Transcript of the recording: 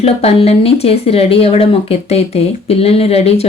ఇంట్లో పనులన్నీ చేసి రెడీ అవ్వడం ఒక ఎత్తు అయితే పిల్లల్ని రెడీ.